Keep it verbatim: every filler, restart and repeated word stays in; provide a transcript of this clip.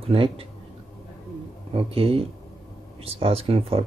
Connect. Okay, it's asking for.